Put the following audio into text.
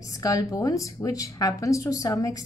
skull bones, which happens to some extent.